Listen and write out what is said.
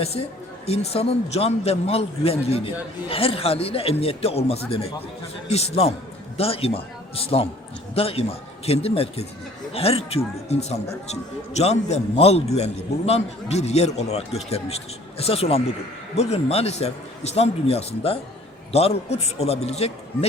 İnsanın can ve mal güvenliğini her haliyle emniyette olması demektir. İslam daima kendi merkezini her türlü insanlar için can ve mal güvenliği bulunan bir yer olarak göstermiştir. Esas olan budur. Bugün maalesef İslam dünyasında Darül Kuds olabilecek ne